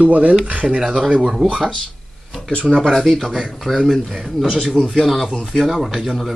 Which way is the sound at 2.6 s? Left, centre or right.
Centre.